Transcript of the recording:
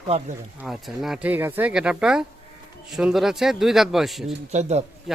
কাঠ দেখেন। আচ্ছা, না ঠিক আছে, গেটআপটা সুন্দর আছে। দুই দাঁত বয়সের। চার দাঁত।